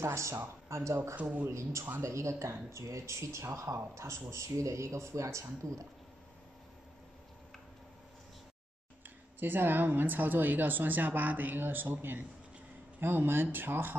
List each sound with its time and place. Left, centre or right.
0.0 s speech: right
9.0 s speech: right